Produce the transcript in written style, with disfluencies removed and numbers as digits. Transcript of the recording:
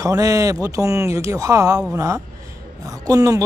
전에 보통 이렇게 화하부나 꽃눈.